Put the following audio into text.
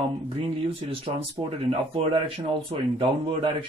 Green leaves, it is transported in upward direction, also in downward direction.